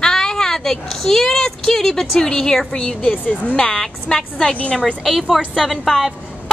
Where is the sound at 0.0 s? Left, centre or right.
Centre.